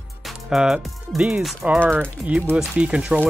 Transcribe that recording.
These are USB controllers.